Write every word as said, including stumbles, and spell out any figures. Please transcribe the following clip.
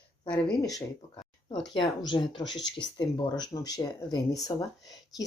Зараз вимішаю і покажу. От я вже трошечки з тим борошном ще вимісила.